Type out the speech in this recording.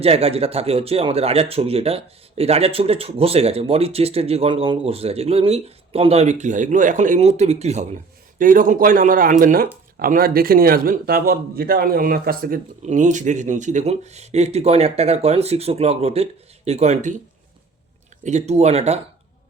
জায়গা যেটা থাকে হচ্ছে আমাদের রাজার ছবি, যেটা এই রাজার ছবিটা ঘষে গেছে, বডির চেস্টের যে গন্ডগোল ঘষে গেছে, এগুলো এমনি কম দামে বিক্রি হয়, এগুলো এখন এই মুহূর্তে বিক্রি হবে না। তো এইরকম কয়েন আপনারা আনবেন না, আপনারা দেখে নিয়ে আসবেন। তারপর যেটা আমি আপনার কাছ থেকে নিয়েছি, দেখে নিয়েছি, দেখুন একটি কয়েন 1 টাকার coin, 6 o'clock rotate এই কয়েনটি, এই যে 2 আনাটা।